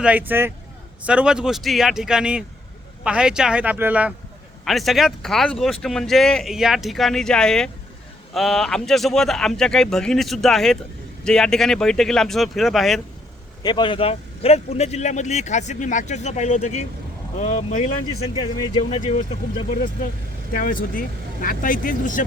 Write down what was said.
जायचं आहे. सर्वच गोष्टी या ठिकाणी पाहायच्या आहेत आपल्याला. आणि सगळ्यात खास गोष्ट म्हणजे या ठिकाणी जे आहे आमच्यासोबत आमच्या काही भगिनीसुद्धा आहेत, जे या ठिकाणी बैठकीला आमच्यासोबत फिरत आहेत. हे पाहू शकता. खरंच पुणे जिल्ह्यामधली ही खासियत मी मागच्या सुद्धा पाहिलं होतं की महिलांची संख्या म्हणजे जेवणाची व्यवस्था खूप जबरदस्त त्यावेळेस होती. आता तेच दृश्य.